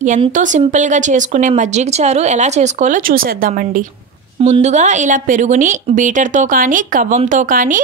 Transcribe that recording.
ఎంతో సింపుల్గా చేసుకునే మజ్జిగ చారు ఎలా చేసుకోవాలో చూసేద్దామండి. ముందుగా ఇలా పెరుగుని బీటర్తో కానీ కవ్వంతో కానీ